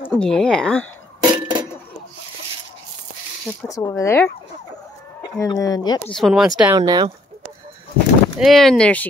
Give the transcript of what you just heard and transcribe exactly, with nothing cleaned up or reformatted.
Yeah. I put some over there. And then, yep, this one wants down now. And there she